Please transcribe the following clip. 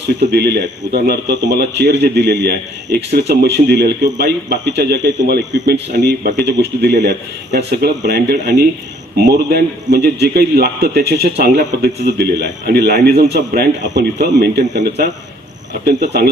इथं दिलेले आहेत. उदाहरणार्थ, तुम्हाला चेअर जे दिलेली आहे, एक्सरेचं मशीन दिलेलं आहे किंवा बाकीच्या ज्या काही तुम्हाला इक्विपमेंट्स आणि बाकीच्या गोष्टी दिलेल्या आहेत, या सगळं ब्रँडेड आणि मोर दॅन, म्हणजे जे काही लागतं त्याच्यापेक्षा चांगल्या पद्धतीचं दिलेलं आहे आणि लायनिझमचा ब्रँड आपण इथं मेंटेन करण्याचा अत्यंत चांगला.